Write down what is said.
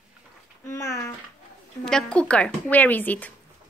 The cooker, where is it?